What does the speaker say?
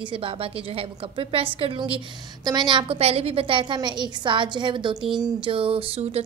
से बाबा के जो है वो कपड़े प्रेस कर लूँगी। तो मैंने आपको पहले भी बताया था, मैं एक साथ जो है वो 2-3 जो सूट।